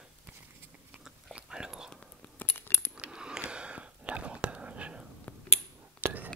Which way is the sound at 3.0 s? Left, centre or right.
Centre.